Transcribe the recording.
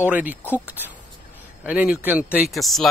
Already cooked, and then you can take a slice.